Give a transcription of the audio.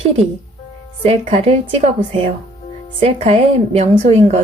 피리, 셀카를 찍어보세요. 셀카의 명소인.